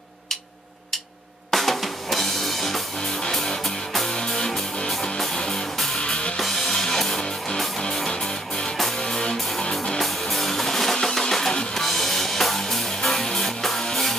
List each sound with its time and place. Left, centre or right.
1.5 s music: centre; by 6.3 s left
6.3 s music: centre